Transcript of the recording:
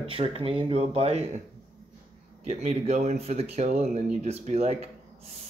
Trick me into a bite? Get me to go in for the kill, and then you just be like,